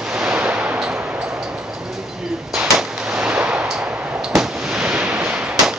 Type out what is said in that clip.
Thank you.